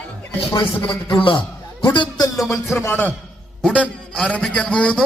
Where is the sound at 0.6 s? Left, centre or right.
Left.